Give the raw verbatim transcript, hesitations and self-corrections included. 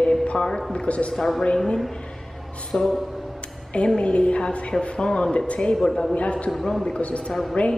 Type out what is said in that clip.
Park because it started raining. So Emily have her phone on the table, but we have to run because it started raining.